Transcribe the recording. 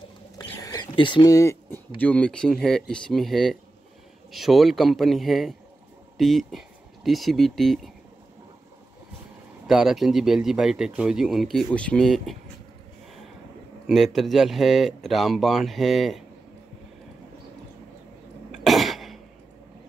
इसमें जो मिक्सिंग है इसमें है सोल कंपनी है, TCBT Tarachand ji Belji Bhai technology उनकी, उसमें नेत्रजल है, रामबाण है।